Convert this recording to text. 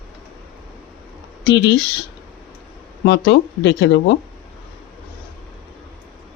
30 মতো রেখে দেবো।